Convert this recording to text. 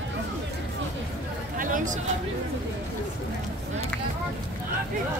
Alonso.